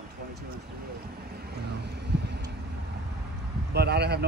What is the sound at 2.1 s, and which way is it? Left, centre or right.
Vehicle, right.